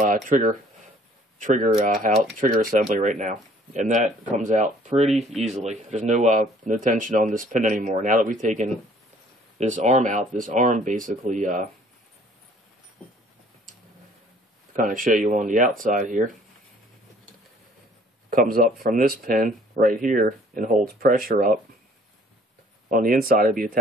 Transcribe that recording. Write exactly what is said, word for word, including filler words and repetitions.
Uh, trigger, trigger, uh, out, trigger assembly right now, and that comes out pretty easily. There's no, uh, no tension on this pin anymore. Now that we've taken this arm out, this arm basically, uh, kind of show you on the outside here, comes up from this pin right here and holds pressure up. On the inside, it'll be attached.